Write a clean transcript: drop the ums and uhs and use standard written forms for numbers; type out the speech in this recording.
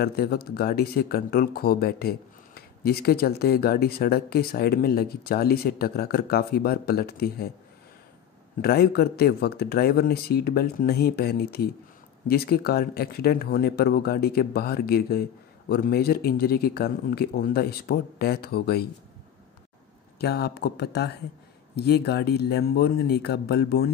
करते वक्त गाड़ी से कंट्रोल खो बैठे, जिसके चलते गाड़ी सड़क के साइड में लगी जाली से टकराकर काफ़ी बार पलटती है। ड्राइव करते वक्त ड्राइवर ने सीट बेल्ट नहीं पहनी थी, जिसके कारण एक्सीडेंट होने पर वो गाड़ी के बाहर गिर गए और मेजर इंजरी के कारण उनके on the spot death हो गई। क्या आपको पता है ये गाड़ी लैम्बोर्गिनी का बलबोनी।